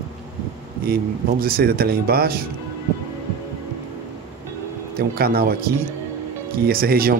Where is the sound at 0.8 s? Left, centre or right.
Right.